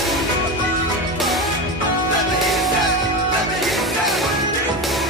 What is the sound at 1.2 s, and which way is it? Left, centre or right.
Music, centre.